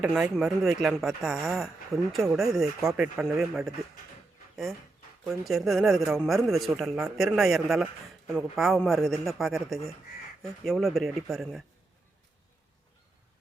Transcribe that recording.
நாய்க்கு மருந்து வைக்கலான்னு பார்த்தா கொஞ்சம் கூட இது கோஆப்ரேட் பண்ணவே மாட்டுது. கொஞ்சம் இருந்ததுன்னா அதுக்கு நம்ம மருந்து வச்சு விட்டுடலாம். தெருநாயாக இருந்தாலும் நமக்கு பாவமாக இருக்குது இல்லை பார்க்குறதுக்கு. எவ்வளோ பெரிய அடி பாருங்க.